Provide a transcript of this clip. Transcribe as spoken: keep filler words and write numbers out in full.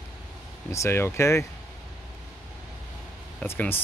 You say okay. That's gonna